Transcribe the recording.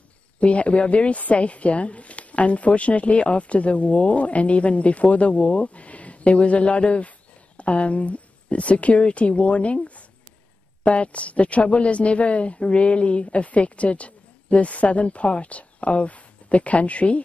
We are very safe here. Unfortunately, after the war and even before the war, there was a lot of security warnings, but the trouble has never really affected the southern part of the country.